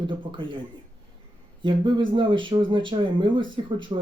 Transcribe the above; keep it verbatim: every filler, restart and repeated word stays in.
До покаяння. Якби ви знали, що означає "милості хочу,